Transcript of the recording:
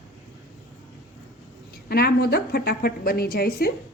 અને આ મોદક ફટાફટ બની જાય છે.